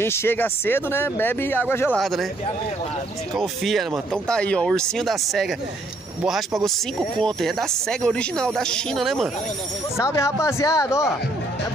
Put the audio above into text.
Quem chega cedo, né, bebe água gelada, né? Confia, né, mano? Então tá aí, ó, ursinho da SEGA. Borracha pagou 5 conto. É da SEGA original, da China, né, mano? Salve, rapaziada, ó.